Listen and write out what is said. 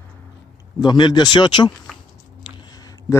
2018. De